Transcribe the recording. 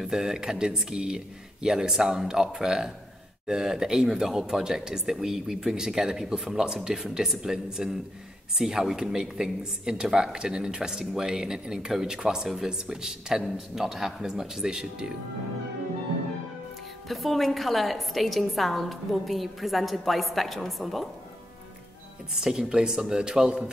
The Kandinsky Yellow Sound Opera. The aim of the whole project is that we bring together people from lots of different disciplines and see how we can make things interact in an interesting way and encourage crossovers, which tend not to happen as much as they should do. Performing Colour, Staging Sound will be presented by Spectre Ensemble. It's taking place on the 12th and